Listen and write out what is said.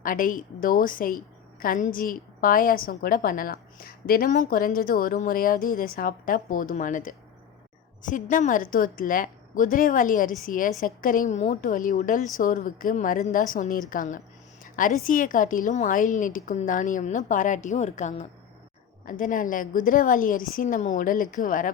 அடை, தோசை, கஞ்சி, பாயாசம் கூட பண்ணலாம். தினமும் குறைஞ்சது ஒரு முறையாவது இதை சாப்பிட்டா போதுமானது. சித்த மருத்துவத்தில் குதிரைவாலி அரிசியை சர்க்கரை, மூட்டு வலி, உடல் சோர்வுக்கு மருந்தாக சொல்லியிருக்காங்க. அரிசியை காட்டிலும் ஆயுள் நீட்டிக்கும் தானியம்னு பாராட்டியும் இருக்காங்க. அதனால் குதிரைவாலி அரிசி நம்ம உடலுக்கு வர.